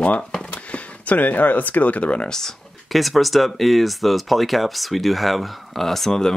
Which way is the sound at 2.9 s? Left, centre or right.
Centre.